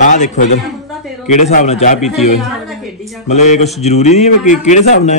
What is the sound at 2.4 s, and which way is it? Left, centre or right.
Speech, centre.